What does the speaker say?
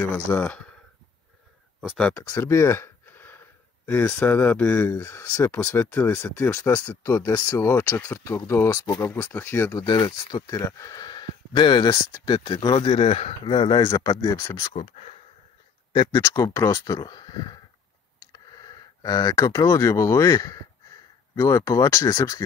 Za ostatak Srbije. I sada bi sve posvetili sa tim šta se to desilo od 4. do 8. avgusta 1995. godine na najzapadnijem srpskom etničkom prostoru. Kao preludijum Oluji bilo je povlačenje srpskih